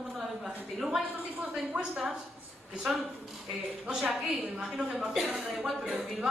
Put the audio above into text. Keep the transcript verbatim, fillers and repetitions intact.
Vota la misma gente. Y luego hay otros tipos de encuestas que son, eh, no sé aquí, me imagino que en Barcelona será igual, pero en Bilbao.